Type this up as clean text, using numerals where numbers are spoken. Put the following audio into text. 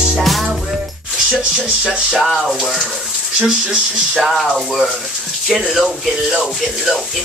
Shower. Shower. Shower. Get low, get low, get low.